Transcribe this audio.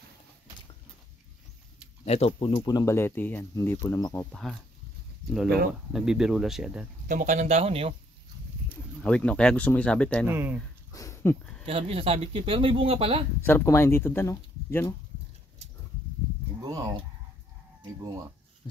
Ito, puno po ng balete yan. Hindi po na makopa ha. Lolo, nagbibiro lang si Adan. Kamukha ng dahon eh, oh. Hawik no, kaya gusto mo isabit eh, no? Kaya sabi ko, sasabit ko. Pero may bunga pala. Sarap kumain dito, Dan, oh. Diyan, oh. May bunga oh. May bunga.